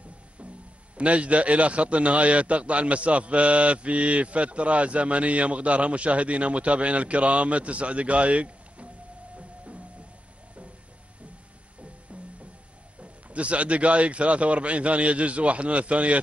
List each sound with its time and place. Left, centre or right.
0.9 s a man's voice: right
13.0 s a man's voice: right